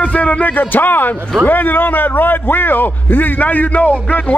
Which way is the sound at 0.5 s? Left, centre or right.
Left.